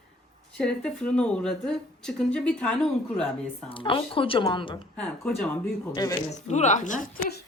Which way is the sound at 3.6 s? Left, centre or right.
Centre.